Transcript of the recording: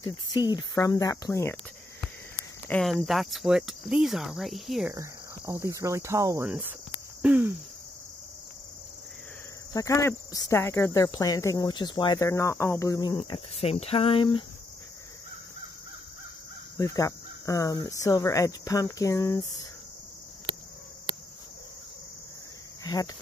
Seed from that plant. And that's what these are right here. All these really tall ones. So I kind of staggered their planting, which is why they're not all blooming at the same time. We've got silver edge pumpkins. I had to